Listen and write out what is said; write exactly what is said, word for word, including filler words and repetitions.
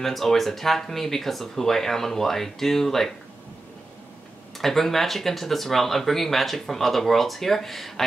Always attack me because of who I am and what I do. Like, I bring magic into this realm. I'm bringing magic from other worlds here. I